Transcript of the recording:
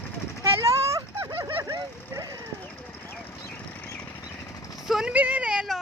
Hello सुन भी नहीं रहे लोग।